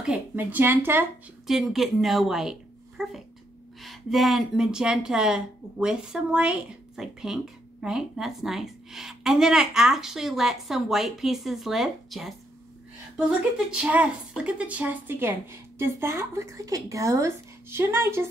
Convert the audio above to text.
Okay, magenta didn't get no white. Perfect. Then magenta with some white. It's like pink, right? That's nice. And then I actually let some white pieces live. Just, but look at the chest. Look at the chest again. Does that look like it goes? Shouldn't I just